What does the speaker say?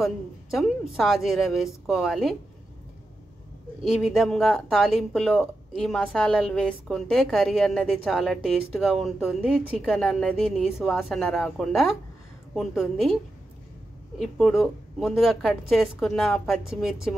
కొంచెం సాజీర వేసుకోవాలి. ఈ విధంగా తాలింపులో ఈ మసాలాలు వేసుకుంటే కర్రీ అన్నది చాలా టేస్ట్గా ఉంటుంది. చికెన్ అన్నది నీసు వాసన రాకుండా ఉంటుంది. ఇప్పుడు ముందుగా కట్ చేసుకున్న పచ్చిమిర్చి.